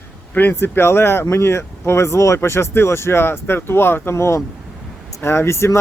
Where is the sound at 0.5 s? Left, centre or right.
Left.